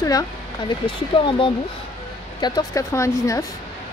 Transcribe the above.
Là, avec le support en bambou, 14,99.